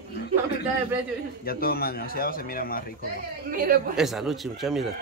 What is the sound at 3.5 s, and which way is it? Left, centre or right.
Speech, right.